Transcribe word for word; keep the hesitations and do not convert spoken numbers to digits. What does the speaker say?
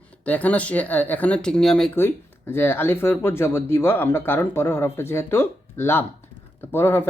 তো এখানে এখানে ঠিক নিয়ম একই যে আলিফের উপর জবর দিব আমরা, কারণ পরের হরফটা যেহেতু লাম, তো পরের হরফ।